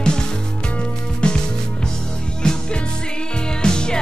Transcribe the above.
You can see.